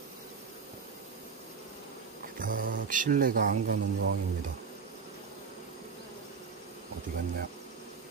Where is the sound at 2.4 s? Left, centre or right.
Right.